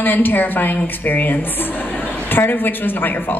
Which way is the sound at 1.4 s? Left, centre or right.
Left.